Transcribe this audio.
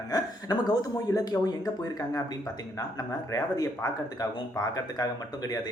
நம்ம கௌதமும் இலக்கியாவும் எங்க போயிருக்காங்க அப்படின்னு பார்த்தீங்கன்னா, நம்ம ரேவதியை பார்க்கறதுக்காகவும் பார்க்கறதுக்காக மட்டும் கிடையாது.